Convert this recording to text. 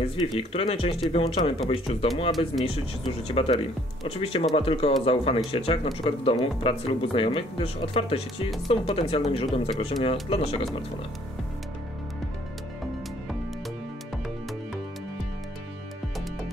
Z Wi-Fi, które najczęściej wyłączamy po wyjściu z domu, aby zmniejszyć zużycie baterii. Oczywiście mowa tylko o zaufanych sieciach, np. w domu, w pracy lub u znajomych, gdyż otwarte sieci są potencjalnym źródłem zagrożenia dla naszego smartfona.